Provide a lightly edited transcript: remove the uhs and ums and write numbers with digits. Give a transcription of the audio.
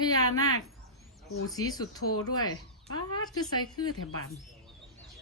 พญานาค ปู่ศรีสุโธด้วยป๊าดคือใส่คือแถวบ้าน